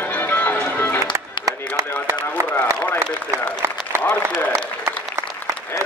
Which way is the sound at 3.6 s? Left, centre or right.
Right.